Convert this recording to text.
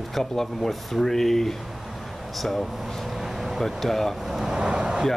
A couple of them were 3. So, but yeah.